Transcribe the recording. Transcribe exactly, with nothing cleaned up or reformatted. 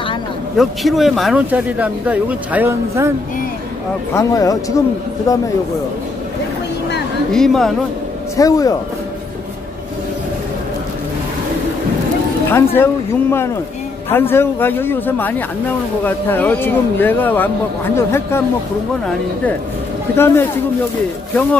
만 원. 여기 키로에 만 원짜리랍니다. 요건 자연산 예. 아, 광어요. 지금 그 다음에 요거요. 요거 이만 원. 이만 원. 새우요. 단새우 육만 원. 예. 단새우 가격이 요새 많이 안 나오는 것 같아요. 예, 예. 지금 얘가 완- 뭐 완전 횟감 뭐 그런 건 아닌데. 그 다음에 지금 여기 병어.